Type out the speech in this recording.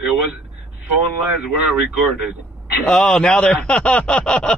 It was phone lines weren't recorded. Oh, now they're.